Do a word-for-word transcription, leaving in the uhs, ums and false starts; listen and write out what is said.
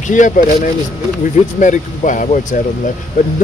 Kia, but her name is, we've met, well, I won't say it on the, but.